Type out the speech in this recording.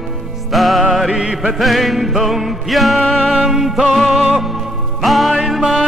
Sta ripetendo un pianto, ma il